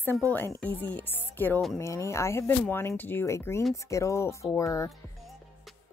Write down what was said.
Simple and easy Skittle mani. I have been wanting to do a green Skittle for